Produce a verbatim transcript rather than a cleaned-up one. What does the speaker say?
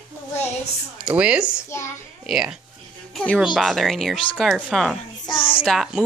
Liz. The Wiz? Yeah. Yeah. You were bothering your scarf, huh? Sorry. Stop moving.